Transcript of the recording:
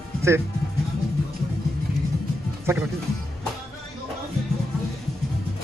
Sí. Sácalo aquí.